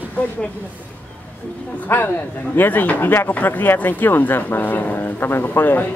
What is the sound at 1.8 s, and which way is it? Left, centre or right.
Speech, left.